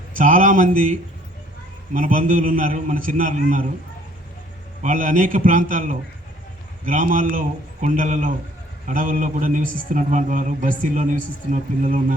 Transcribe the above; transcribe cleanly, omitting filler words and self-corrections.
చాలామంది మన బంధువులు ఉన్నారు, మన చిన్నారులు ఉన్నారు. వాళ్ళు అనేక ప్రాంతాల్లో, గ్రామాల్లో, కొండలలో, అడవుల్లో కూడా నివసిస్తున్నటువంటి వారు, బస్తీల్లో నివసిస్తున్న పిల్లలు ఉన్నారు.